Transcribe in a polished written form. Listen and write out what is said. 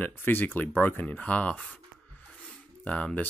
Physically broken in half. There's